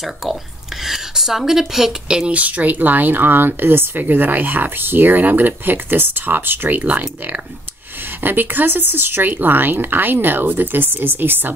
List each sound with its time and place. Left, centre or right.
0.0 s speech: centre
2.3 s speech: right
4.0 s speech: right